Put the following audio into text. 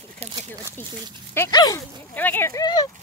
Come here, you little cheeky. Come back here.